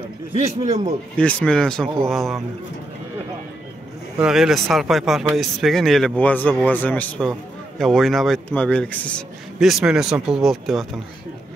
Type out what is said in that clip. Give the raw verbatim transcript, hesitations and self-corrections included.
бес миллион болды. бес миллион сом пулға алған. Бірақ еле сарпай парпай іспеген, еле буаз ба, буаз емес па, я ойнап айтты ма, белгісіз. бес миллион сом пул болды деп жатыр.